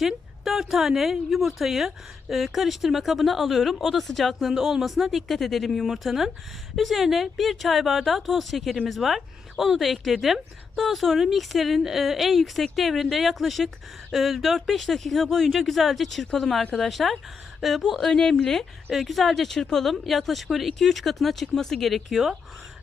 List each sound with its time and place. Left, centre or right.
0.0 s a woman's voice: centre
18.0 s a woman's voice: centre
18.9 s speech: centre